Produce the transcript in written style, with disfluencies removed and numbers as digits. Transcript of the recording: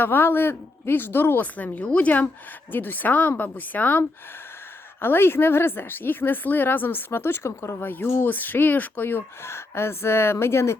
Давали більш дорослим людям, дідусям, бабусям. Але їх не вгризеш. Їх несли разом з шматочком короваю, з шишкою, з медяником.